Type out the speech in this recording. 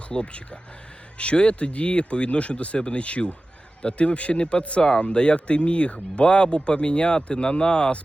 Хлопчика. Що я тоді по відношенню до себе не чув? Та ти взагалі не пацан, да як ти міг бабу поміняти на нас?